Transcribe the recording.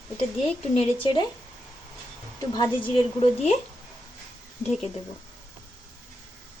এটা দিয়ে একটু নেড়ে চেড়ে একটু ভাজি জিরের গুঁড়ো দিয়ে ঢেকে দেব।